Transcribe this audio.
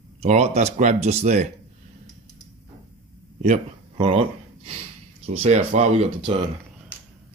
All right, that's grabbed just there. Yep, all right. So we'll see how far we got to turn.